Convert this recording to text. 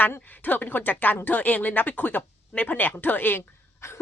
เธอเป็นคนจัดการของเธอเองเลยนะไปคุยกับในแผนกของเธอเอง